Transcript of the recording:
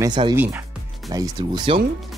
Mesa Divina. La distribución.